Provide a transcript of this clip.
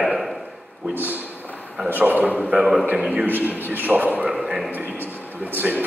which a software developer can use in his software, and it, let's say,